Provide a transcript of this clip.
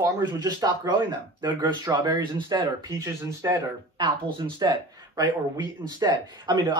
Farmers would just stop growing them. They would grow strawberries instead, or peaches instead, or apples instead, right? Or wheat instead. I mean,